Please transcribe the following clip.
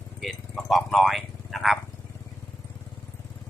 เขตบางกอกน้อยนะครับ